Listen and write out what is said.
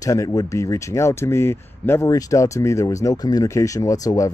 Tenet would be reaching out to me. Never reached out to me. There was no communication whatsoever.